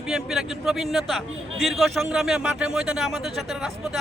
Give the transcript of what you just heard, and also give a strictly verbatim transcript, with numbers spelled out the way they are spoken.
বিএনপির একজন প্রবীণ নেতা, দীর্ঘ সংগ্রামে মাঠে ময়দানে আমাদের সাথে রাজপথে।